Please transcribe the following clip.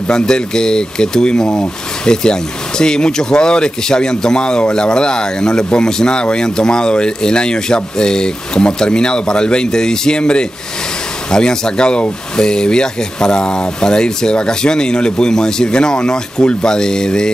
Plantel que tuvimos este año. Sí, muchos jugadores que ya habían tomado, la verdad, que no le podemos decir nada, habían tomado el año ya como terminado para el 20 de diciembre, habían sacado viajes para irse de vacaciones y no le pudimos decir que no, no es culpa de